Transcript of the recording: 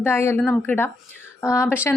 നമുക്കിടാം. പക്ഷേ.